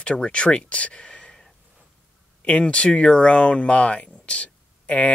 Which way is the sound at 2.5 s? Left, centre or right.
Left.